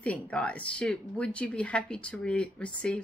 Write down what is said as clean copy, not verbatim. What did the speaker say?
Think, guys? Would you be happy to receive